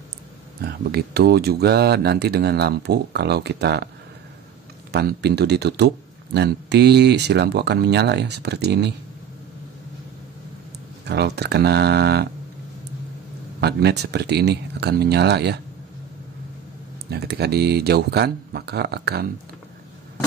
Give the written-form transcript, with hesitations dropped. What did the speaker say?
Nah, begitu juga nanti dengan lampu, kalau kita pintu ditutup, nanti si lampu akan menyala ya, seperti ini. Kalau terkena magnet seperti ini akan menyala ya. Nah, ketika dijauhkan maka akan